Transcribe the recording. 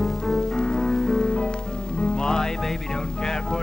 My baby don't care for.